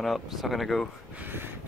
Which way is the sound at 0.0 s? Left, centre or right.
Centre.